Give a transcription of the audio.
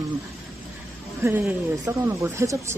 회 썰어놓은 거 세 접시.